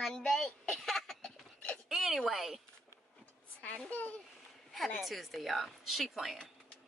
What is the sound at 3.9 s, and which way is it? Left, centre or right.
Speech, left.